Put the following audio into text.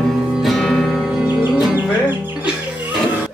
ו...